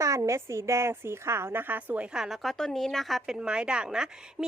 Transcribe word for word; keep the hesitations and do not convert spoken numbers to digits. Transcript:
ตาลเม็ดสีแดงสีขาวนะคะ สวยค่ะ แล้วก็ต้นนี้นะคะเป็นไม้ด่างนะมี